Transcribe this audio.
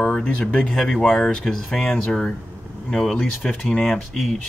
These are big heavy wires because the fans are, you know, at least 15 amps each.